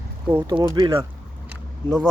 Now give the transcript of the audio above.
У автомобіля нова.